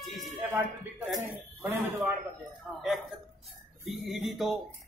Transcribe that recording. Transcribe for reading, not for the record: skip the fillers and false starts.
جی جی۔ ایہہ ماسٹر بکر سنگھ بڑے ودوان بندے آ۔ ہاں۔ اک ای ڈی توں۔